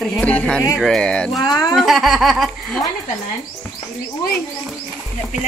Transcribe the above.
300. Wow! Ano tanan? Dili uy. Pila.